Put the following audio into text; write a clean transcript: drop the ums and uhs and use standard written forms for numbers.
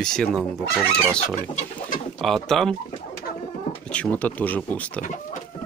Сено повыбрасывали. А там почему-то тоже пусто.